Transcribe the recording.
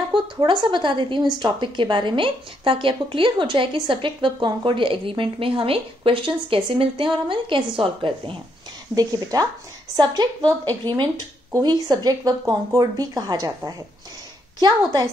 आपको थोड़ा सा बता देती हूँ इस टॉपिक के बारे में ताकि आपको क्लियर हो जाए कि subject verb concord या एग्रीमेंट में हमें क्वेश्चंस कैसे मिलते हैं और हम इन्हें कैसे सॉल्व करते हैं। देखिए बेटा, subject verb agreement को ही subject verb concord भी कहा जाता है। क्या होता है?